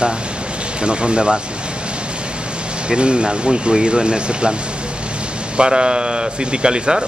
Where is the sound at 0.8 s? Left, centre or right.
Right.